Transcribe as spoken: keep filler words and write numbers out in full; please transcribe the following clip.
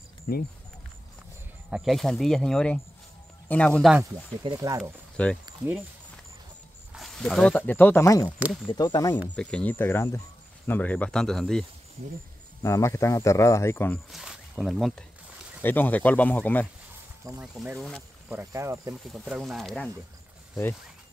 Miren. Aquí hay sandías, señores, en abundancia, que quede claro. Sí. Miren. De todo, de todo tamaño, miren, de todo tamaño. Pequeñita, grande. No, hombre, hay bastante sandía. Miren. Nada más que están aterradas ahí con, con el monte. Ahí, don José, ¿cuál vamos a comer? Vamos a comer una por acá, tenemos que encontrar una grande. Sí.